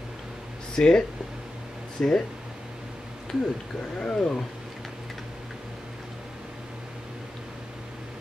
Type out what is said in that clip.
Sit. Sit. Good girl.